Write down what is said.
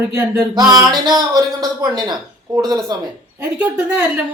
എന്റെ ആണിനാ ഒരുങ്ങേണ്ടത് പെണ്ണിനാ കൂടുതൽ സമയം. എനിക്കൊട്ടും നേരില്ല.